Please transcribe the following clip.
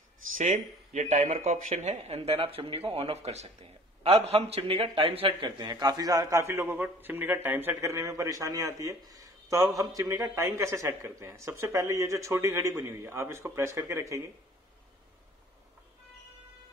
Same ये timer का option है एंड then आप चिमनी को ऑन ऑफ कर सकते हैं। अब हम चिमनी का टाइम सेट करते हैं। काफी लोगों को चिमनी का टाइम सेट करने में परेशानी आती है, तो अब हम चिमनी का टाइम कैसे सेट करते हैं। सबसे पहले ये जो छोटी घड़ी बनी हुई है आप इसको प्रेस करके रखेंगे।